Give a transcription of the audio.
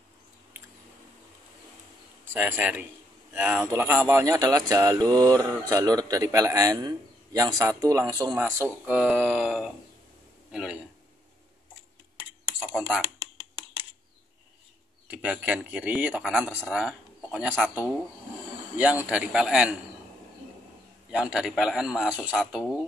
Saya seri. Nah, untuk langkah awalnya adalah jalur dari PLN yang satu langsung masuk ke ini loh ya, stop kontak di bagian kiri atau kanan terserah, pokoknya satu yang dari PLN, yang dari PLN masuk satu.